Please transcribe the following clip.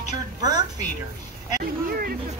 Bird feeder.